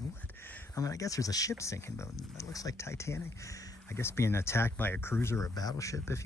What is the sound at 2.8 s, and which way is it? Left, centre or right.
Speech, left.